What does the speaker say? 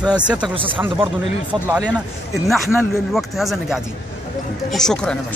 فسيادتك الأستاذ حمدي برضه ليه الفضل علينا ان إحنا الوقت هذا اللي قاعدين. وشكرا يا باشا.